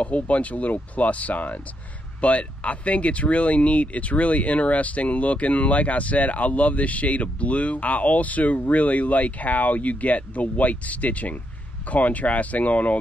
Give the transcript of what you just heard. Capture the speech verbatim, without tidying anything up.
A whole bunch of little plus signs. But I think it's really neat. It's really interesting looking. Like I said, I love this shade of blue. I also really like how you get the white stitching contrasting on all.